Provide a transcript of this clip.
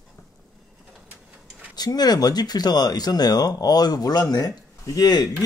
측면에 먼지 필터가 있었네요. 이거 몰랐네. 이게